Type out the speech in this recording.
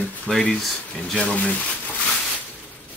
Ladies and gentlemen.